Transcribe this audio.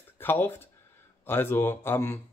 kauft, also am